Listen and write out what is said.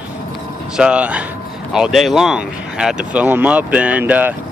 So all day long, I had to fill them up and